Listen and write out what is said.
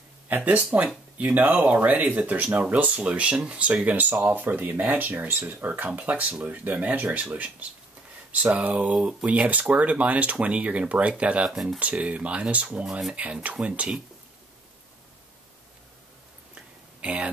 At this point, you know already that there's no real solution, so you're going to solve for the imaginary or complex solution, the imaginary solutions. So when you have a square root of minus 20, you're going to break that up into minus 1 and 20. And